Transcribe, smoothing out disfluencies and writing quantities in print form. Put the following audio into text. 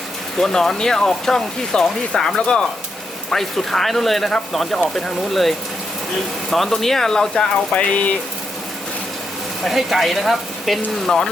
ตัวหนอนเนี้ยออกช่องที่2ที่3แล้วก็ ไปสุดท้ายนู้นเลยนะครับหนอนจะออกไปทางนู้นเลย หนอนตัวนี้เราจะเอาไป ให้ไก่นะครับ เป็นหนอน